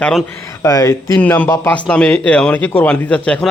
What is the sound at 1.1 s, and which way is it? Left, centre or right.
Speech, left.